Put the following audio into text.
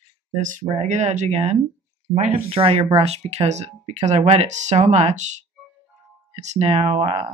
this ragged edge again. You might have to dry your brush because I wet it so much. It's now